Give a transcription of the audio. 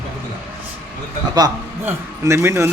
அப்பா, இந்த மீன் வந்து.